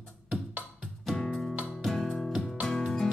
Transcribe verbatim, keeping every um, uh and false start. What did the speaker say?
(no speech)